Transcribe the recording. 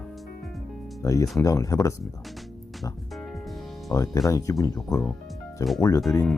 자, 이게 상장을 해버렸습니다. 자, 대단히 기분이 좋고요. 제가 올려드린.